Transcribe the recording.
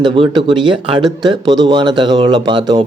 இந்த வீட்டுக்குரிய அடுத்த பொதுவான தகவல்களை பார்த்தோம்.